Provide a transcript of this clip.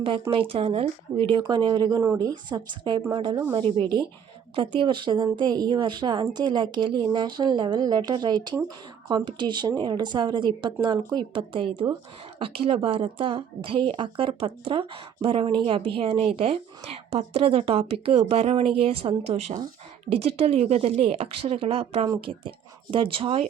Back my channel. Video ಕೊನೆಯವರೆಗೂ ನೋಡಿ, subscribe ಮಾಡಲು ಮರಿಬೇಡಿ. ಪ್ರತಿ ವರ್ಷದಂತೆ ಈ ವರ್ಷ ಅಂಚೆ ಇಲಾಖೆಯಲ್ಲಿ National Level Letter Writing Competition 2024-25 ಅಖಿಲ ಭಾರತ ಧೈ ಅಖರ್ ಪತ್ರ ಬರವಣಿಗೆ ಅಭಿಯಾನ ಇದೆ. ಪತ್ರದ ಟಾಪಿಕ್ ಬರವಣಿಗೆಯ ಸಂತೋಷ, ಡಿಜಿಟಲ್ ಯುಗದಲ್ಲಿ ಅಕ್ಷರಗಳ ಪ್ರಾಮುಖ್ಯತೆ, the Joy.